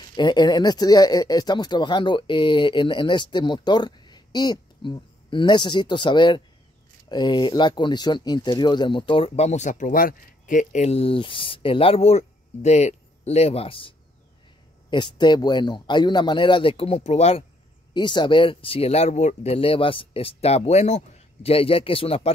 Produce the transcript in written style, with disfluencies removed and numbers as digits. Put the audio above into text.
En este día estamos trabajando en este motor y necesito saber la condición interior del motor. Vamos a probar que el árbol de levas esté bueno. Hay una manera de cómo probar y saber si el árbol de levas está bueno, ya que es una parte.